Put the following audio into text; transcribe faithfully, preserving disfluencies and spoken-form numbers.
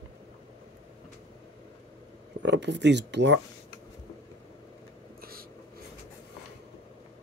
What up with these blocks?